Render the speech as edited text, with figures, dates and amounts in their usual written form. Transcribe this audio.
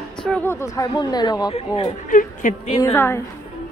출구도 잘못 내려갖고. 개띠는. 인사해.